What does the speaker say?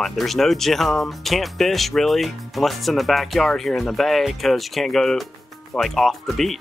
There's no gym, can't fish really unless it's in the backyard here in the bay because you can't go like off the beach.